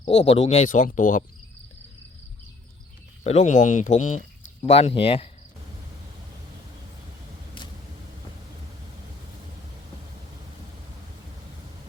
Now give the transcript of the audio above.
โอ้ปลาดุกใหญ่สองตัวครับ ไปลงหมองผมบ้านแห